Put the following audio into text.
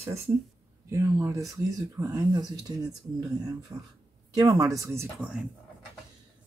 Gehen wir mal das Risiko ein, dass ich den jetzt umdrehe einfach. Gehen wir mal das Risiko ein.